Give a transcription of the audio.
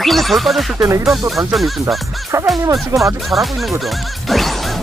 힘이 덜 빠졌을 때는 이런 또 단점이 있습니다. 사장님은 지금 아직 잘하고 있는 거죠?